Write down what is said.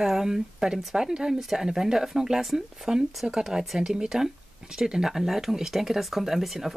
Bei dem zweiten Teil müsst ihr eine Wendeöffnung lassen von ca. 3 cm. Steht in der Anleitung. Ich denke, das kommt ein bisschen auf